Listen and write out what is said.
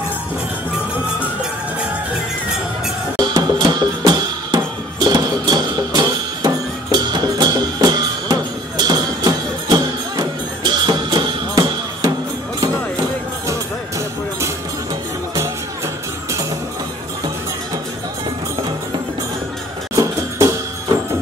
(no speech)